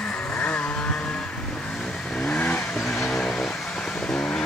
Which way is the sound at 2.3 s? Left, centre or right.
Left.